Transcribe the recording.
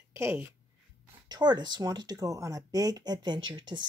Okay, Tortoise wanted to go on a big adventure to